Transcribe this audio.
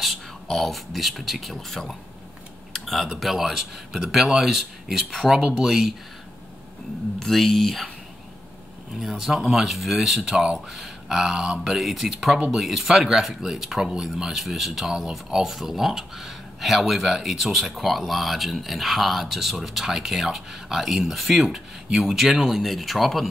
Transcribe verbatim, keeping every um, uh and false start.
Of this particular fella, uh, the bellows. But the bellows is probably the, you know, it's not the most versatile, uh, but it's, it's probably, it's photographically, it's probably the most versatile of, of the lot. However, it's also quite large and, and hard to sort of take out uh, in the field. You will generally need a tripod.